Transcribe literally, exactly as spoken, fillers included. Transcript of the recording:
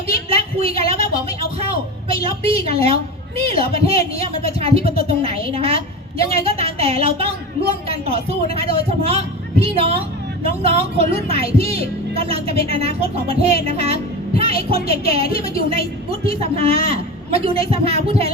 วิปและคุยกันแล้วว่าบอกไม่เอาเข้าไปล็อบบี้กันแล้ว นี่เหรอประเทศนี้มันประชาธิปไตยตรงไหนนะคะ ยังไงก็ตามแต่เราต้องร่วมกันต่อสู้นะคะ โดยเฉพาะพี่น้องน้องๆ คนรุ่นใหม่ที่กำลังจะเป็นอนาคตของประเทศนะคะ ถ้าไอ้คนแก่ๆที่มันอยู่ในวุฒิสภา มันอยู่ในสภาผู้แทน